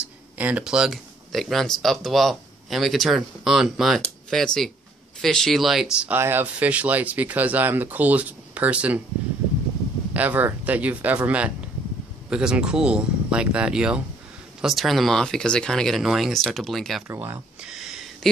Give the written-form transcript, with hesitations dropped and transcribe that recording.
And a plug that runs up the wall. And we can turn on my fancy fishy lights. I have fish lights because I'm the coolest person ever that you've ever met. Because I'm cool like that, yo. Let's turn them off because they kind of get annoying. They start to blink after a while.